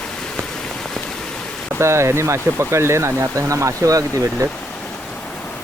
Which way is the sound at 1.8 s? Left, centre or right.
Right.